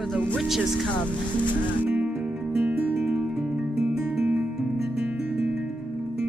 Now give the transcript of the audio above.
The witches come.